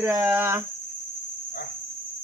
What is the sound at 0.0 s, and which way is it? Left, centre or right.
Speech, centre.